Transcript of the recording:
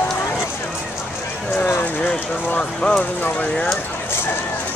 And here's some more clothing over here.